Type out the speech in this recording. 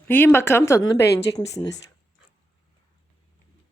Yiyin bakalım, tadını beğenecek misiniz?